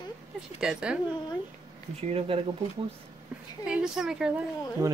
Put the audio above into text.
No, she doesn't. You sure you don't gotta go poo-poos? You just trying to make her laugh. You wanna